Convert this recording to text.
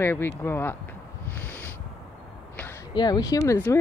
Where we grow up. Yeah, we humans, we're